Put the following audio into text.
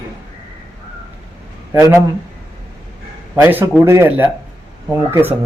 കാരണം വയസ്സ് കൂടുകയല്ല മമ്മൂക്കയെ സംബന്ധിച്ച്.